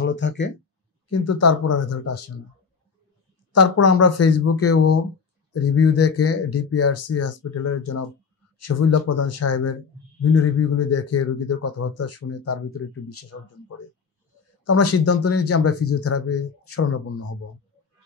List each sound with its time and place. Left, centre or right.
0.0 s speech: left
1.2 s speech: left
3.5 s speech: left